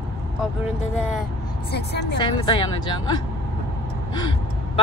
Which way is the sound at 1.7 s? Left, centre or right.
Left.